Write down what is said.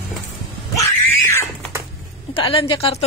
Ang kaalam di karton.